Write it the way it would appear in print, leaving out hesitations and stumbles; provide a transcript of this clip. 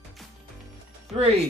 3.